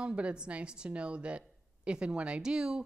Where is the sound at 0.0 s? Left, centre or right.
Centre.